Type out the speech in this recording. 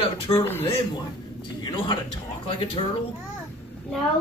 Have a turtle name. Like, do you know how to talk like a turtle? No.